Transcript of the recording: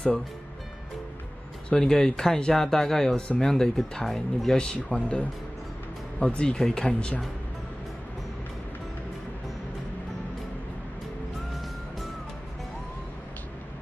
色，所以你可以看一下大概有什么样的一个台你比较喜欢的，我自己可以看一下。